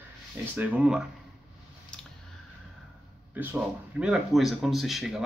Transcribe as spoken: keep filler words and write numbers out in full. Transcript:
É isso daí, vamos lá. Pessoal, primeira coisa, quando você chega lá,